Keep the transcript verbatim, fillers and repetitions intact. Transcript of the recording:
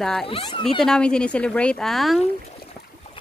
Dito namin sineselebrate ang